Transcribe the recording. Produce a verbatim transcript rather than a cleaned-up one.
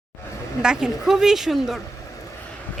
দেখেন, খুবই সুন্দর।